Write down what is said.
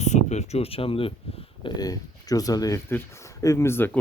Super görkəmli, gözəl evdir. Evimizdə.